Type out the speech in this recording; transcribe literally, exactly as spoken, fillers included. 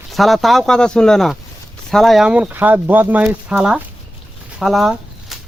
শালা তাও কথা শুনলো না। শালা এমন খা বদমাইশ শালা, শালা।